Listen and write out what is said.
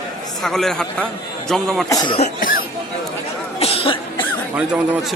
ছাগলের হাটটা জমজমাট ছিল, অনেক জমজমাট ছিল।